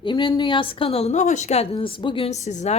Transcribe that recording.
İmren'in Dünyası kanalına hoş geldiniz. Bugün sizlerle